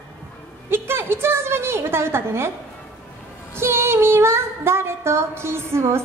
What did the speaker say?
一回一番初めに歌う歌でね、君は誰とキスを。